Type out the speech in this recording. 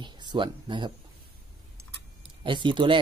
ส่วนนะครับ IC ตัวแรก